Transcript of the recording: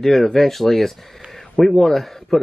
Do it eventually is we want to put